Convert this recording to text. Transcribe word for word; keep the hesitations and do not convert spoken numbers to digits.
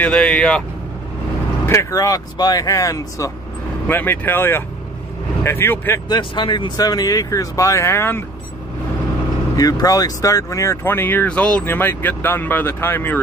They uh, pick rocks by hand, so let me tell you, if you pick this hundred and seventy acres by hand, you'd probably start when you're twenty years old and you might get done by the time you were.